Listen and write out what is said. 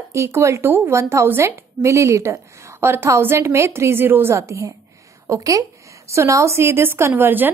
Equal to 1000 millilitre और 1000 में 3 zeros आती हैं। Okay, so now see this conversion.